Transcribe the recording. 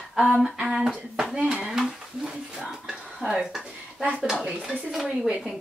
And then, what is that? Oh, last but not least, this is a really weird thing.